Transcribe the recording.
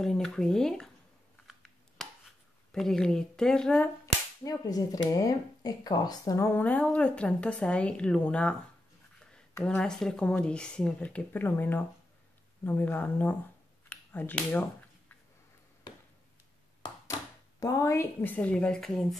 Qui per i glitter ne ho prese tre e costano 1,36 € l'una. Devono essere comodissime perché perlomeno non mi vanno a giro. Poi mi serviva il cleanser.